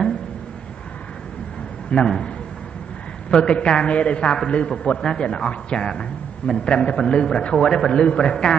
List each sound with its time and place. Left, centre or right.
1.9 s a man's voice: left
5.0 s a man's voice: centre